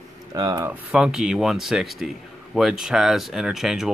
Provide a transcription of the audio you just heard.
Funky 160, which has interchangeable